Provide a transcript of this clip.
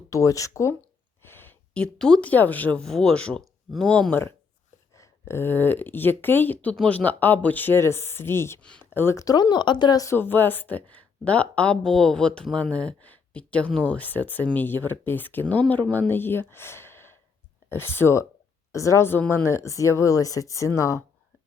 Точку. І тут я вже ввожу номер, який тут можна або через свій електронну адресу ввести, да, або от в мене підтягнулося, це мій європейський номер у мене є. Все, зразу в мене з'явилася ціна.